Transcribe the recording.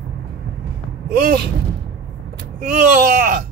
Oh.